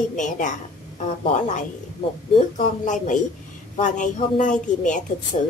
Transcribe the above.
Mẹ đã bỏ lại một đứa con lai Mỹ, và ngày hôm nay thì mẹ thực sự.